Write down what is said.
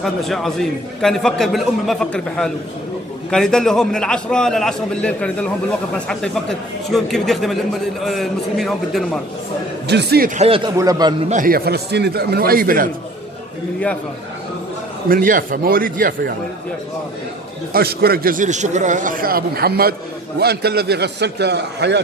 أخذنا شيء عظيم. كان يفكر بالأمة، ما يفكر بحاله. كان يدل هون من 10 لل10 بالليل، كان يدل هون بالوقف بس حتى يفكر شو كيف بده يخدم المسلمين هون بالدنمارك. جنسية حياة أبو لبن ما هي؟ فلسطيني من أي بلاد؟ من يافا. من يافا، مواليد يافا يعني. أشكرك جزيل الشكر أخ أبو محمد، وأنت الذي غسلت حياة.